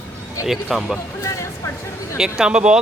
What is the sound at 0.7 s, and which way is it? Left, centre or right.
Speech, centre.